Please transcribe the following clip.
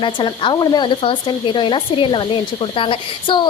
அருணாச்சலம் அவங்களுமே வந்து first time ஹீரோயினாக சீரியலில் வந்து என்ட்ரி கொடுத்தாங்க. ஸோ